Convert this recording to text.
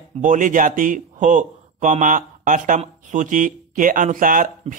बोली जाती हो, कॉमा अष्टम सूची के अनुसार।